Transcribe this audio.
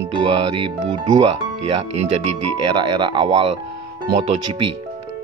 2002 ya. Ini jadi di era-era awal MotoGP.